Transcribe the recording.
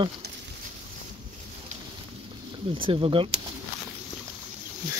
מקבל צבע גם.